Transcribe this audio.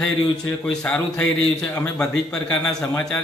થઈ રહ્યું છે, કોઈ સારું થઈ રહ્યું છે, અમે બધી જ પ્રકારના સમાચાર.